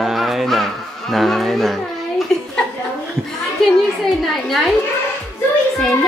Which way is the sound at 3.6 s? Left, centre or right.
Centre.